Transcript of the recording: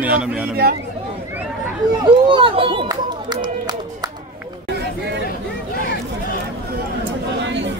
Me, I know me, I know me.